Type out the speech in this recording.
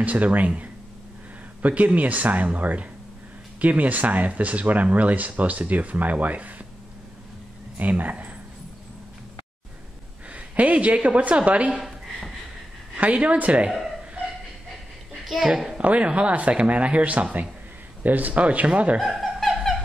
Into the ring. But give me a sign, Lord. Give me a sign if this is what I'm really supposed to do for my wife. Amen. Hey, Jacob, what's up, buddy? How you doing today? Good. Oh, wait a minute, hold on a second, man. I hear something. Oh, it's your mother.